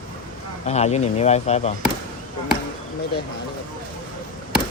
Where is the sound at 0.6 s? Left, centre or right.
Centre.